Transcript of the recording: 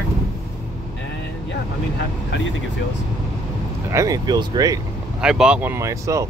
And yeah, I mean, how do you think it feels? I think it feels great. I bought one myself.